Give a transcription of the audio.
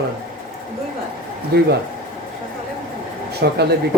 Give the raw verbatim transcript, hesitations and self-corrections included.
দুইবার। দুইবার, সকালে। সকালে, বিকালে।